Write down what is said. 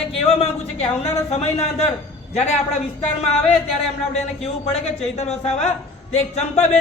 કહેવા માંગુ છું કે આવનારા સમયના અંદર જ્યારે આપણા વિસ્તારમાં આવે ત્યારે આપણે એને કહેવું પડે કે ચૈતર વસાવા તે એક ચંપાબેન.